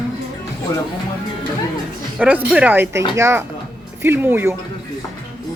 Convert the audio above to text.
Оля, помоги. Розбирайте, я фільмую. Подожди.